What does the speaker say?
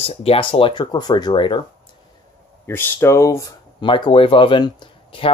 Gas electric refrigerator, your stove, microwave oven,